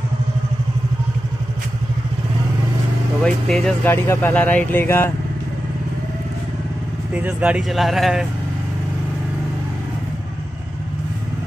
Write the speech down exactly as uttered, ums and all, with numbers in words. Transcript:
तो भाई तेजस गाड़ी का पहला राइड लेगा। तेजस गाड़ी चला रहा है।